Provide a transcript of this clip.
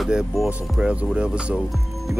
That boil some crabs or whatever. So you're